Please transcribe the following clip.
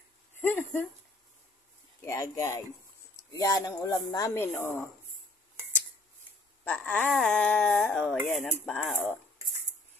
Kaya guys, yan ang ulam namin, oh. Paa. Oh, yan ang paa, oh.